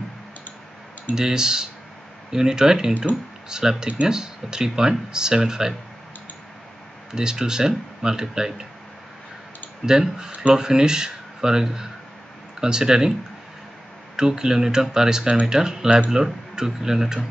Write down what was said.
This unit weight into slab thickness 3.75. These two cell multiplied. Then floor finish for considering 2 kilonewton per square meter, live load 2 kilonewton.